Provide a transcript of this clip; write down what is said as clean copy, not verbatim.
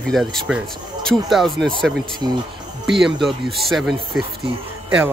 You that experience. 2017 BMW 750 Li.